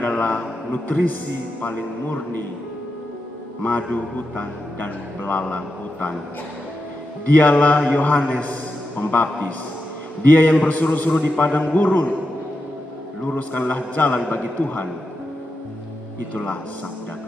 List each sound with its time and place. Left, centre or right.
0.2 s a man's voice: left
3.6 s a man's voice: left
7.2 s a man's voice: left
13.3 s a man's voice: left